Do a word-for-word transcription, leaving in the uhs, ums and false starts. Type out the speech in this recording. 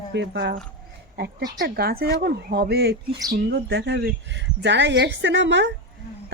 বাপ, একটা একটা গাছে যখন হবে কি সুন্দর দেখাবে। যারা এসছে না মা।